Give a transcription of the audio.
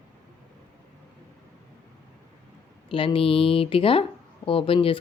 ఇలా నీట్గా ఓపెన్.